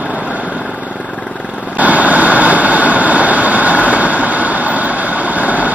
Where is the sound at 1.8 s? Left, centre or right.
Right.